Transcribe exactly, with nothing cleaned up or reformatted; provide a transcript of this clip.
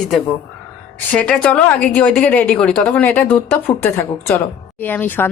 দেবো। সেটা চলো আগে গিয়ে ওইদিকে রেডি করি, ততক্ষণ এটা দুধটা ফুটতে থাকুক। চলো। আমি।